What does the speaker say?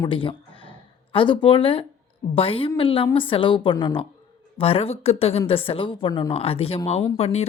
முடியும். அதுபோல் பயம் இல்லாமல் செலவு பண்ணணும். வரவுக்கு தகுந்த செலவு பண்ணணும். அதிகமாகவும் பண்ணிட.